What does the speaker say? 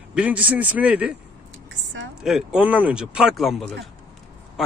Birincisinin ismi neydi? Kısa. Evet, ondan önce park lambaları.